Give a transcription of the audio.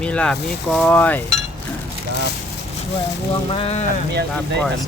มีลาบมีก้อย ครับ ช่วยเอาบ่วงมา ลาบก้อย